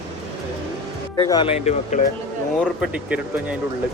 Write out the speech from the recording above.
കാലം അതിന്റെ മക്കളെ 100 റുപ്യ ടിക്കറ്റ് എടുത്തു ഞാൻ അതിന്റെ ഉള്ളിൽ.